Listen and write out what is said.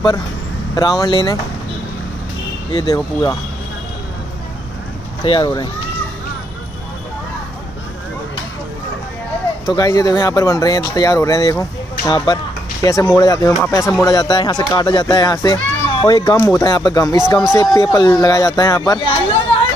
पर रावण लेने, ये देखो पूरा तैयार हो रहे हैं। तो गाइस ये देखो यहाँ पर बन रहे हैं, तैयार हो रहे हैं। देखो यहाँ पर कैसे मोड़ा जाता है, वहाँ पर ऐसे मोड़ा जाता है, यहाँ से काटा जाता है यहाँ से। और एक गम होता है यहाँ पर, गम, इस गम से पेपर लगाया जाता है यहाँ पर।